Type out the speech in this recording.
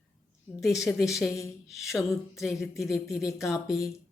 দেশে দেশে সমুদ্রের তীরে তীরে কাঁপে।